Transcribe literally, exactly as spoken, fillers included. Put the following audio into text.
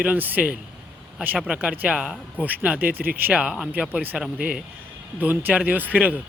Sale अशा प्रकारच्या घोषणा देत रिक्षा आमच्या परिसरामध्ये दोन चार दिवस फिरत होते.